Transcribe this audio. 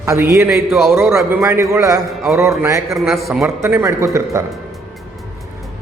ಅದು ಏನಾಯ್ತು, ಅವ್ರವ್ರ ಅಭಿಮಾನಿಗಳ ಅವ್ರವ್ರ ನಾಯಕರನ್ನ ಸಮರ್ಥನೆ ಮಾಡ್ಕೋತಿರ್ತಾರೆ.